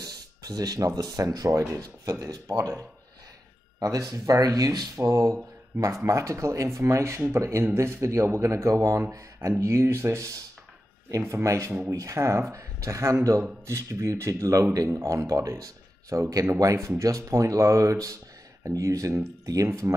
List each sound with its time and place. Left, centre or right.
0.0 s speech: right
3.8 s speech: right